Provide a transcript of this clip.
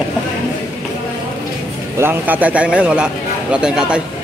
Wala kang katay tayo ngayon, wala. Wala tayong katay.